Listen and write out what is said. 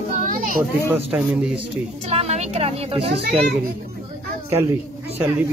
For the first time in the history. चला मैं भी करानी है। This is Calgary. Calorie, salary.